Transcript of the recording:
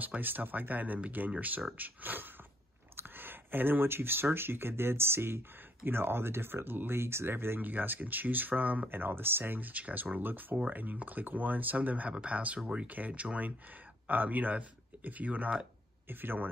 Place, stuff like that, and then begin your search. And then once you've searched, you can then see, you know, all the different leagues and everything you guys can choose from and all the settings that you guys want to look for. And you can click one. Some of them have a password where you can't join. You know, if you don't want